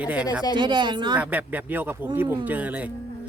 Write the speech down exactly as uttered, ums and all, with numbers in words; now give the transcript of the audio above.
แดงครับ เจ๊แดงเนาะ ครับแบบแบบเดียวกับผมที่ผมเจอเลย